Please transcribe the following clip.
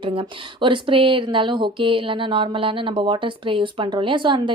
ஒரு ஸ்ப்ரே இருந்தாலும் ஓகே, இல்லைன்னா நார்மலான நம்ம water spray use பண்ணுறோம் இல்லையா, ஸோ அந்த